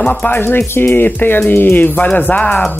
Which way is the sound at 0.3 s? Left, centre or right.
Left.